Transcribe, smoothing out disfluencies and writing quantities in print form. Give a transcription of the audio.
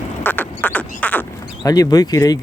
હજી ભૂખી રહી.